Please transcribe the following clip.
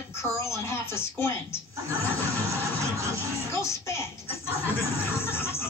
Curl and half a squint. Go spit.